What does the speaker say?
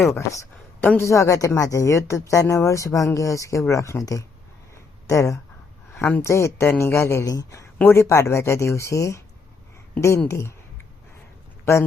Hello गाईस, तुमचं स्वागत आहे माझ्या यूट्यूब चॅनलवर शुभांगी SK ब्लॉग्समध्ये. तर आमच्या इथं निघालेली गुढीपाडव्याच्या दिवशी दिंडी पण.